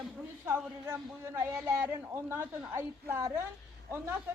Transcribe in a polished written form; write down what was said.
Bunu savururum, buyunu elerin, ondan sonra ayıklarım. Ondan sonra.